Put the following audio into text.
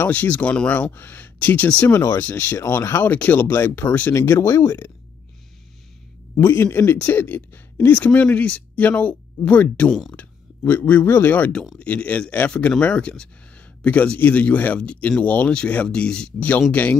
She's going around teaching seminars and shit on how to kill a black person and get away with it. In these communities, you know, we're doomed. We really are doomed as African Americans, because either you have in New Orleans, you have these young gangs.